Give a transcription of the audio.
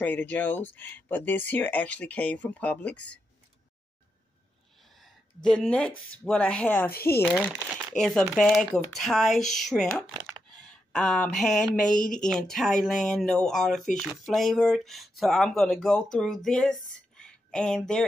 Trader Joe's, but this here actually came from Publix. The next, what I have here is a bag of Thai shrimp, handmade in Thailand, no artificial flavored. So I'm going to go through this, and there